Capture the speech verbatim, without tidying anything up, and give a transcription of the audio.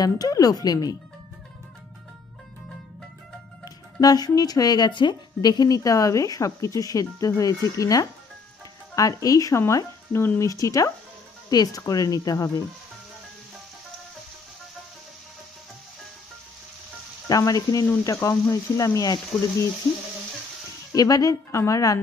To low ফ্লেমে। দশ minute হয়ে গেছে, দেখে নিতে হবে সব কিছু সেদ্ধ হয়েছে কিনা। আর এই সময় নুন মিষ্টিটাও টেস্ট করে নিতে হবে। তা আমার এখানে নুনটা কম হয়েছিল, আমি অ্যাড করে দিয়েছি। এবারে আমার রান্না।